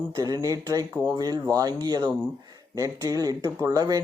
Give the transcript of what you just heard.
திருநீற்றை கோவிலில் வாங்கியதும் நெற்றியில் இட்டுக்கொள்ள வேண்டும்.